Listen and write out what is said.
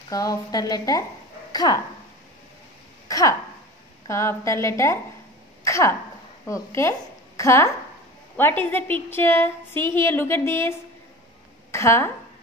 Ka after letter Kha. Kha. Ka after letter Kha. Okay. Kha. What is the picture? See here, look at this. Kha.